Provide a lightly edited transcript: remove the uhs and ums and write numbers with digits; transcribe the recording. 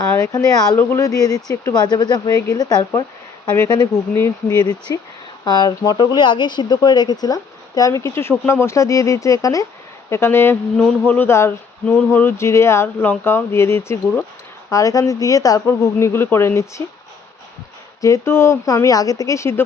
আর এখানে আলুগুলো দিয়ে দিচ্ছি, একটু ভাজা ভাজা হয়ে গেলে তারপর আমি এখানে ঘুগনি দিয়ে দিচ্ছি। আর মটরগুলি আগেই সিদ্ধ করে রেখেছিলাম, তাই আমি কিছু শুকনো মশলা দিয়ে দিয়েছি এখানে। এখানে নুন হলুদ জিরে আর লঙ্কাও দিয়ে দিয়েছি গুঁড়ো। আর এখানে দিয়ে তারপর ঘুগনিগুলি করে নিচ্ছি। যেহেতু আমি আগে থেকেই সিদ্ধ।